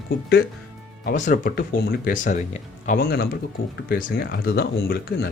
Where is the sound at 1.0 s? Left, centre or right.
Left.